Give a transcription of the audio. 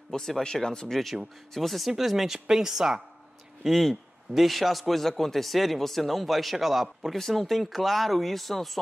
você vai chegar no seu objetivo. Se você simplesmente pensar e deixar as coisas acontecerem, você não vai chegar lá, porque você não tem claro isso na sua